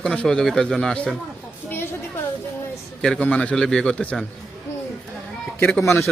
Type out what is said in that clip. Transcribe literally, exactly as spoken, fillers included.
কোনো সহযোগিতার জন্য আসছেন? বিয়ে শাদী করার জন্য এসেছি। কিরকম মানুষ হলে বিয়ে করতে চান? হুম। কিরকম মানুষ?